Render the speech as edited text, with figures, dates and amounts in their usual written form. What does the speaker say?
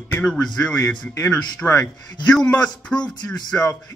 Inner resilience and inner strength. You must prove to yourself.